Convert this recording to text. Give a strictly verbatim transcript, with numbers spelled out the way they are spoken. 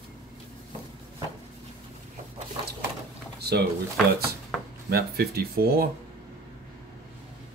So we've got map fifty-four.